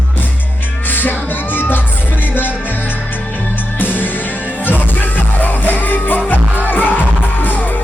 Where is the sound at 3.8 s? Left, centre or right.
Left.